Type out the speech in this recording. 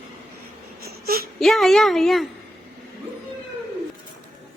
या या या.